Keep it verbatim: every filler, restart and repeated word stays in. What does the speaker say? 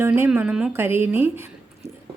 మనము కర్రీని.